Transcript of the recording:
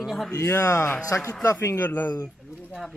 Iya, sakitlah finger lah.